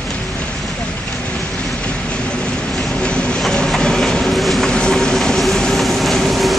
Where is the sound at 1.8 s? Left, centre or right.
Centre.